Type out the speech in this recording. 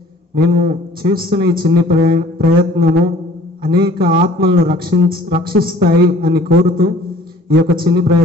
మేము చేస్తున్న ఈ చిన్ని ప్రయత్నము అనేక ఆత్మలను రక్షిస్తాయి అని కోరుతూ ఈ యొక్క చిన్ని ప్రయత్నం.